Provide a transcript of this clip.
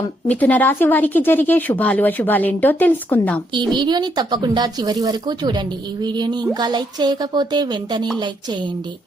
మిథున రాశి వారికి జరిగే శుభాలు అశుభాలేంటో తెలుసుకుందాం. ఈ వీడియోని తప్పకుండా చివరి వరకు చూడండి. ఈ వీడియోని ఇంకా లైక్ చేయకపోతే వెంటనే లైక్ చేయండి.